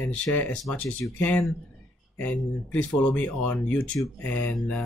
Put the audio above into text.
And share as much as you can. And please follow me on YouTube and